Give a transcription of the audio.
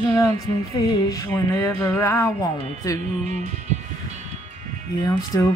Lets me fish whenever I want to. Yeah, I'm still